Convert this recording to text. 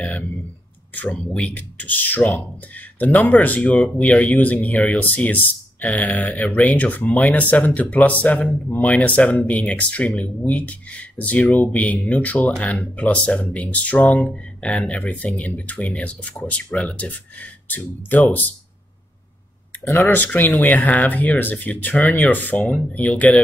from weak to strong. The numbers we are using here, you'll see, is a range of -7 to +7, -7 being extremely weak, 0 being neutral, and +7 being strong, and everything in between is, of course, relative to those. Another screen we have here is if you turn your phone, you'll get a